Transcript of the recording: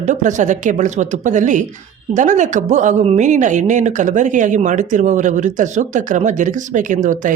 ಲಡ್ಡು ಪ್ರಸಾದಕ್ಕೆ ಬಳಸುವ ತುಪ್ಪದಲ್ಲಿ ದನದ ಕೊಬ್ಬು ಹಾಗೂ ಮೀನಿನ ಎಣ್ಣೆಯನ್ನು ಕಲಬೆರಕೆಯಾಗಿ ಮಾಡುತ್ತಿರುವವರ ವಿರುದ್ಧ ಸೂಕ್ತ ಕ್ರಮ ಜರುಗಿಸಬೇಕೆಂದು ಒತ್ತಾಯಿಸಿದರು.